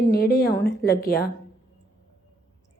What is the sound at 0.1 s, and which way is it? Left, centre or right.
A woman's voice, left.